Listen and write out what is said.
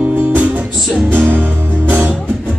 Sit.